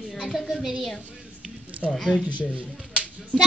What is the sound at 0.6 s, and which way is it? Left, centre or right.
Speech, centre.